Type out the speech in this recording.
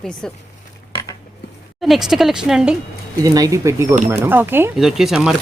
Piece. Next collection అండి. ఇది nightie petticoat madam. ఇది వచ్చేసి ఎంఆర్పి.